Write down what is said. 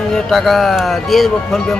টাকা দিয়ে দেবো ফোনপে।